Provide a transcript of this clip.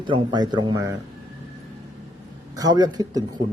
ตรงไปตรงมา เขายังคิดถึงคุณ